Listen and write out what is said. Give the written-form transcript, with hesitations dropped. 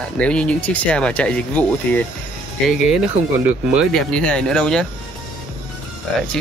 Nếu như những chiếc xe mà chạy dịch vụ thì cái ghế nó không còn được mới đẹp như thế này nữa đâu nhé. Đấy, chiếc.